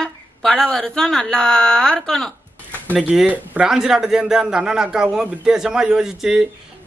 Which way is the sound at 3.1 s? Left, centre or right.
Centre.